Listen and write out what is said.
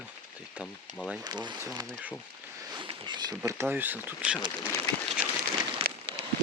Та й там маленького цього знайшов. Я щось обертаюся, тут ще один є підлячок.